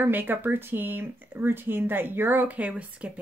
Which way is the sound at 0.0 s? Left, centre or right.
Right.